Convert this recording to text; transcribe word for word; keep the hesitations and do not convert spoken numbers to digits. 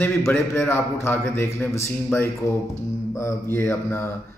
भी बड़े प्लेयर आप उठा के देख लें, वसीम भाई को, ये अपना।